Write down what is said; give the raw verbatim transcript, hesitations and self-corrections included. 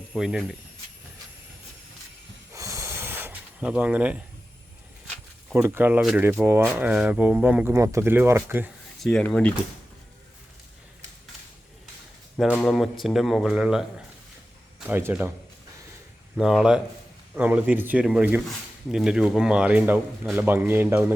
Point ഉണ്ട്. അപ്പോൾ അങ്ങനെ കൊടുക്കാനുള്ള പരിപാടി. പോവാ പോകുമ്പോൾ നമുക്ക് മൊത്തത്തിൽ വർക്ക് ചെയ്യാൻ വേണ്ടിയിട്ട്. ഇതാണ് നമ്മളെ മൊച്ചിന്റെ മുകളിലുള്ള കാഴ്ച കേട്ടോ. നാളെ നമ്മൾ തിരിച്ചു വരുമ്പോഴേക്കും ഇതിന്റെ രൂപം മാറിയിട്ടുണ്ടാവും, നല്ല ഭംഗിയായിണ്ടാവും.